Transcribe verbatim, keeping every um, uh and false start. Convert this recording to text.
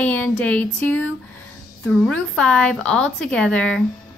And day two through five all together.